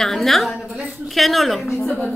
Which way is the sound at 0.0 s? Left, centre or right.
Centre.